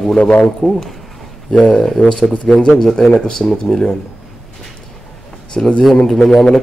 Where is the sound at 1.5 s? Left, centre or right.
Left.